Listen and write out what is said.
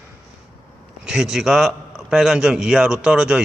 게지가 빨간 점 이하로 떨어져.